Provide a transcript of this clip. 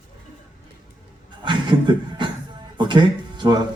아니 근데 오케이 좋아.